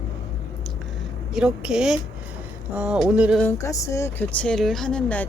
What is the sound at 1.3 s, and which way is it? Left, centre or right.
Speech, centre.